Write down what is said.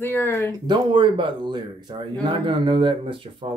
Don't worry about the lyrics, all right? You're not going to know that unless you're following.